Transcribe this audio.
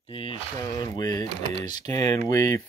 Deshaun Witness, can we